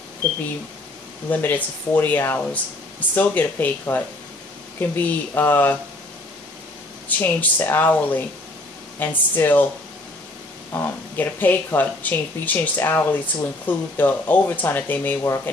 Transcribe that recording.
Could be limited to 40 hours and still get a pay cut. Can be changed to hourly and still get a pay cut, be changed to hourly to include the overtime that they may work.